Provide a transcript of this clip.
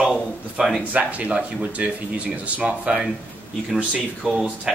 The phone exactly like you would do if you're using it as a smartphone. You can receive calls, text.